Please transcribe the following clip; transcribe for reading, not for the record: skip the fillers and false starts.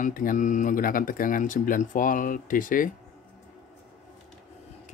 Dengan menggunakan tegangan 9 volt DC.